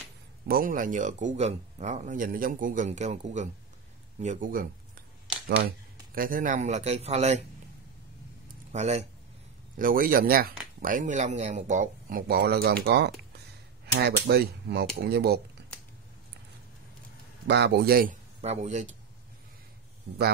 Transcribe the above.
Bốn là nhựa củ gừng, đó, nó nhìn nó giống củ gừng, kêu bằng củ gừng, nhựa củ gừng. Rồi cây thứ năm là cây pha lê. Pha lê lưu ý dùm nha, 75.000 một bộ. Một bộ là gồm có hai bịch bi, một cuộn dây buộc, ba bộ dây, ba bộ dây và.